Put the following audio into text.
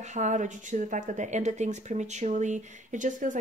Heart or due to the fact that they ended things prematurely. It just feels like